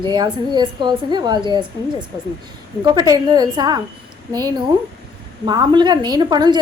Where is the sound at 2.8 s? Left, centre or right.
Centre.